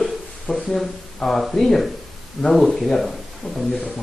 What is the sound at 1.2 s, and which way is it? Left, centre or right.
Speech, centre.